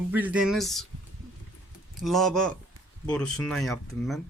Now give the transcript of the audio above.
Bu bildiğiniz lavabo borusundan yaptım ben.